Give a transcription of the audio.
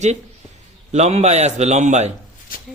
লম্বায় আসবে, লম্বায়।